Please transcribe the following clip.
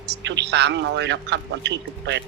ชุดสามหน่อยนะครับ วันที่ 18